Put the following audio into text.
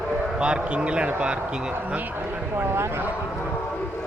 പാർക്കിങ്ങിലാണ്, parking. ഇനി പോവാന്നില്ല.